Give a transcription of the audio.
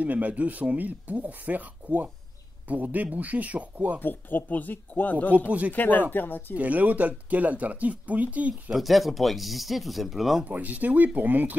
Même à 200 000, pour faire quoi? Pour déboucher sur quoi? Pour proposer quoi? Pour proposer quelle quoi? Alternative? Quelle alternative politique? Peut-être pour exister, tout simplement. Pour exister, oui, pour montrer.